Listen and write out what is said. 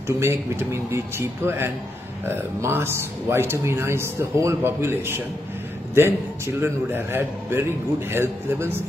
To make vitamin D cheaper and mass vitaminize the whole population, then children would have had very good health levels.